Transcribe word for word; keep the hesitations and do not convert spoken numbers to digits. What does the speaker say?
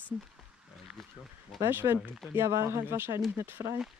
Weißt du, wenn, ja, war halt wahrscheinlich nicht frei.